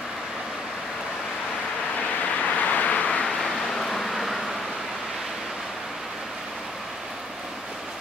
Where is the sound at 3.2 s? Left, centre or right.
Centre.